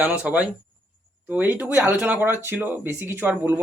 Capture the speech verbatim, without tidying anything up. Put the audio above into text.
জানো সবাই। তো এইটুকুই আলোচনা করার ছিল, বেশি কিছু আর বলবো।